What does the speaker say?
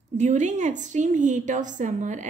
During extreme heat of summer,